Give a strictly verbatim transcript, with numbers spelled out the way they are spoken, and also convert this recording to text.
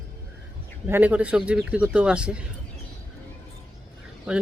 ভ্যানে করে সবজি বিক্রি করতেও আসে। ওই।